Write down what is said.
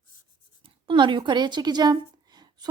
Bunları yukarıya çekeceğim.